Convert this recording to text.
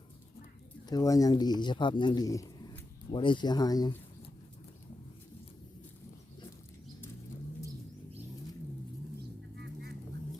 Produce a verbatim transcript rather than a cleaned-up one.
ถือว่ายังดีสภาพยังดี บ่ได้เสียหายหยัง